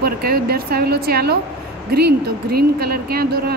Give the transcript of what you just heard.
પર કયો દર્શાવેલો છે આલો? ગ્રીન. તો ગ્રીન કલર ક્યાં દોરા?